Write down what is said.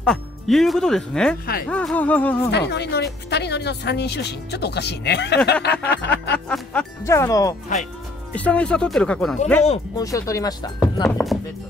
あ、いうことですね。はい。2人乗りの3人就寝、ちょっとおかしいね。じゃあ、はい、下の椅子は取ってる格好なんですね。これもう後ろ取りました。なってるベッド。